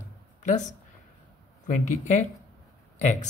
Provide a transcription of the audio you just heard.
plus 28x.